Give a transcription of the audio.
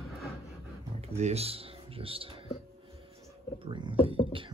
Like this, just bring the camera.